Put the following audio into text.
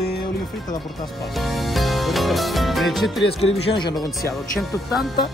Olive fritte da portare a spasso. Nel centro di Ascoli Piceno ci hanno consigliato 180.